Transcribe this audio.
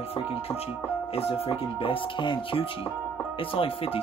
Freaking coochie is the freaking best canned coochie. It's only 50